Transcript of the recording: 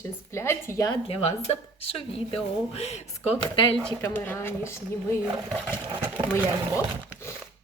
Сплять, я для вас запишу відео з коктейльчиками ранішніми. Моя любов.